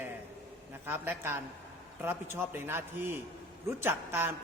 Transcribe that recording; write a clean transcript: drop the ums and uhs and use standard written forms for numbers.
นะครับและการรับผิดชอบในหน้าที่ รู้จักการ